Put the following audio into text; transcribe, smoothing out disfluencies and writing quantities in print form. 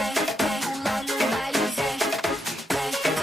Pular no baile.